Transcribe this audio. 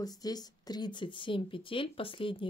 Здесь 37 петель, последние.